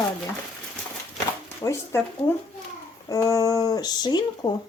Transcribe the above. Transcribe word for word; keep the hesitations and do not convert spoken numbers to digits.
Далі. Ось таку е, шинку.